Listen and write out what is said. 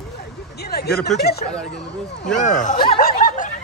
Get a picture. I gotta get in the picture. Yeah.